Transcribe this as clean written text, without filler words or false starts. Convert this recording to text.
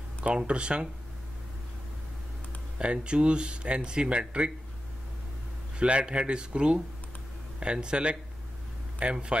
Countersunk and choose NC metric, flathead screw and select M5.